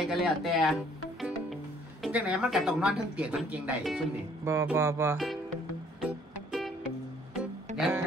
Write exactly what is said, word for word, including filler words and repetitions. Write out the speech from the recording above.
ก็แล้วแต่ จังไหนมันก็ต้องนอนทั้งเตียงทั้งเตียงใดซุ่มนี่ บอบอบอ เดี๋ยว